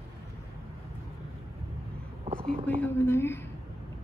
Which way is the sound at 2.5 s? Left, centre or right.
Centre.